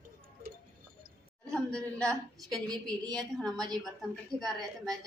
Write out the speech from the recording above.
الحمدللہ شکنجوی پی لئی اے تے ہن اماں جی برتن اکٹھے کر رہے تے میں۔